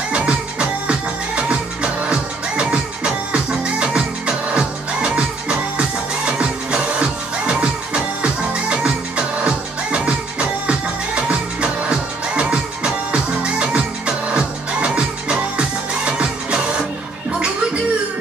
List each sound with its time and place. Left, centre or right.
0.1 s music: centre